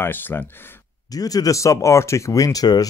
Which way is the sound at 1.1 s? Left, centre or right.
Left.